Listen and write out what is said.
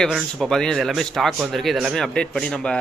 Friends, இப்போ பார்த்தீங்கன்னா இது எல்லாமே ஸ்டாக் வந்திருக்கு. இது எல்லாமே அப்டேட் பண்ணி நம்ம